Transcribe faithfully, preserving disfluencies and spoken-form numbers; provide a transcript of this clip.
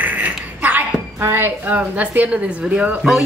Hi. All right, um, that's the end of this video. Oh.